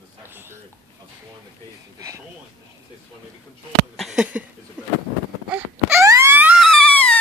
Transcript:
The second period of slowing the pace and controlling, I shouldn't say slowing, maybe controlling the pace is a better word to use.